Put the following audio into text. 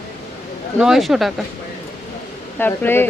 900 টাকা। তারপরে।